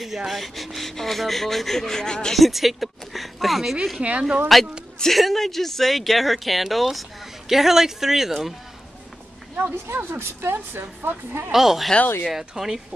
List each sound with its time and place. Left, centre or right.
0.0 s speech: centre
2.3 s speech: centre
4.0 s speech: right
4.5 s speech: centre
9.8 s a woman's voice: right
11.5 s speech: centre